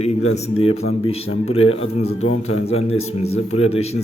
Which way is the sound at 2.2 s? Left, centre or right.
Left.